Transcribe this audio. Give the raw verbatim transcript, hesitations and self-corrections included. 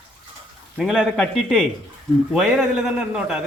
നിങ്ങളത് കട്ടിട്ടേ വയർ അതിൽ തന്നെ ഇരുന്നോട്ടെ. അത്.